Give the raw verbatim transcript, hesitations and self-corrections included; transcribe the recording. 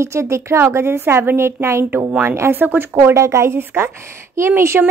नीचे दिख रहा होगा जैसे seven eight nine two one ऐसा कुछ कोड है गाइस इसका। ये मीशो में।